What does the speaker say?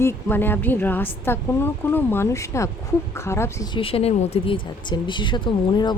মানে আপনি রাস্তা, কোনো কোনো মানুষ না খুব খারাপ সিচুয়েশানের মধ্যে দিয়ে যাচ্ছেন, বিশেষত মনের।